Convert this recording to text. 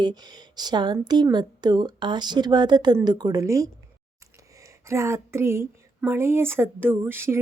ಶಾಂತಿ ಮತ್ತು ಆಶೀರ್ವಾದ ತಂದುಕೊಡಲಿ. ರಾತ್ರಿ ಮಳೆಯ ಸದ್ದು.